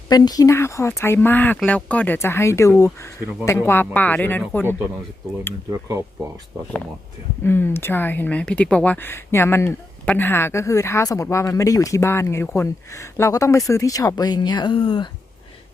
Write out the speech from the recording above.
เป็นที่น่าพอใจมากแล้วก็เดี๋ยวจะให้ดู Siinä on vaan แตงกวาป่าด้วยนะทุกคน Kotona niin sitten tulee mentyä kauppaan ostaa tomaattia. อืมใช่เห็นไหมพี่ติ๊กบอกว่าเนี่ยมันปัญหาก็คือถ้าสมมติว่ามันไม่ได้อยู่ที่บ้านไงทุกคน เราก็ต้องไปซื้อที่ช็อปอะไรอย่างเงี้ยเออ